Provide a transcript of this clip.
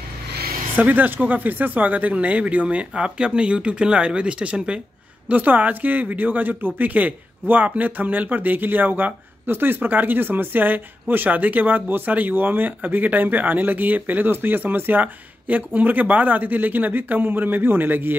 सभी दर्शकों का फिर से स्वागत है एक नए वीडियो में आपके अपने YouTube channel Ayurveda station पे। दोस्तों आज के वीडियो का जो टॉपिक है वो आपने थंबनेल पर देख ही लिया होगा। दोस्तों इस प्रकार की जो समस्या है वो शादी के बाद बहुत सारे युवाओं में अभी के टाइम पे आने लगी है। पहले दोस्तों ये समस्या एक उम्र के बाद आती थी, लेकिन अभी कम उम्र में भी होने लगी है।